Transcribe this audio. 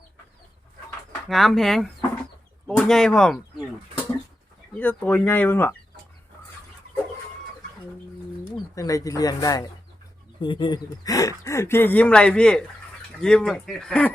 งามแฮง โตใหญ่พร้อม นี่จะตัวใหญ่เบิ่งวะ โอ้ย จั่งใดจะเลี้ยงได้ พี่ยิ้มอะไรพี่ ยิ้ม